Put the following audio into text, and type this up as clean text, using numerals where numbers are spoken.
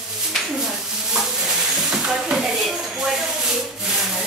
Hold elle est trop.